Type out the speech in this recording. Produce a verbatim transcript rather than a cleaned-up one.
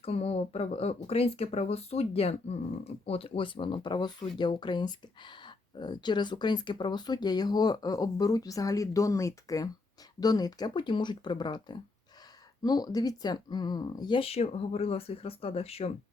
Прав- е, Українське правосуддя, м, от ось воно, правосуддя українське, е, через українське правосуддя його е, обберуть взагалі до нитки, до нитки, а потім можуть прибрати. Ну, дивіться, м, я ще говорила в своїх розкладах, що